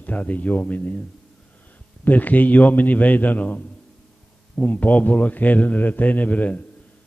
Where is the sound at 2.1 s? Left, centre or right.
Left.